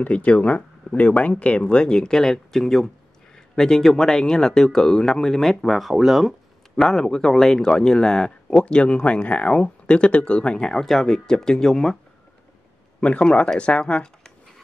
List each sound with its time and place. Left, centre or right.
0.0 s speech: left
13.0 s speech: centre